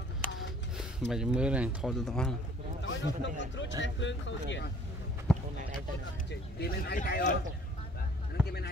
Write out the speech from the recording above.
មិនមើលថតទៅទាំងអស់ គេមានហើយកៃអូ។